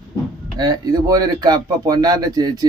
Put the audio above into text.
ഇതുപോലൊരു കപ്പ പൊന്നാന്റെ ചേച്ചി.